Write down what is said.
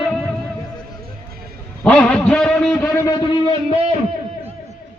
આ હજારોની જનમેદનીની અંદર.